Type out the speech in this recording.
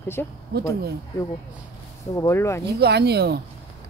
그죠? 어떤 거요? 요거 멀로 아니에요? 이거 아니에요.